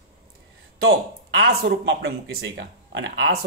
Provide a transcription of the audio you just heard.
તો આ સ્વરૂપમાં આપણે મૂકી શક્યા અને આ.